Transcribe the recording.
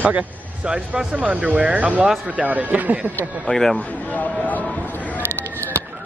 Okay. So I just bought some underwear. I'm lost without it. Give me it. Look at them.